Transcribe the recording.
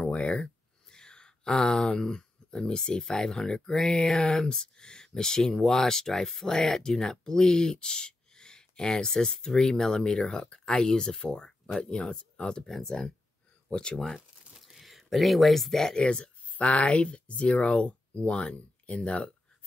Wear. Let me see, 500 grams. Machine wash, dry flat, do not bleach. And it says 3 millimeter hook. I use a 4, but you know, it all depends on what you want. But anyways, that is 501 in the